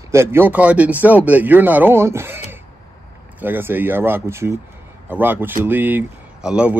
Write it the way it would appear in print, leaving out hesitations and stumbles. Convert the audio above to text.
that your card didn't sell, but that you're not on. Like I said, yeah, I rock with you. I rock with your league. I love